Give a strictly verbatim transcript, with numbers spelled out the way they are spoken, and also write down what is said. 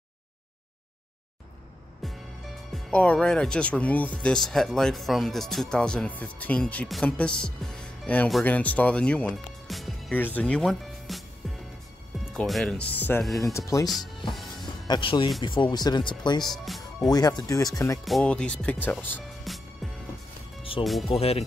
All right, I just removed this headlight from this two thousand fifteen Jeep Compass, and we're gonna install the new one. Here's the new one. Go ahead and set it into place. Actually, before we set it into place, what we have to do is connect all these pigtails. So we'll go ahead and